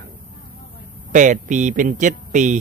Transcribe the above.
8 ປີ ເປັນ 7 ປີ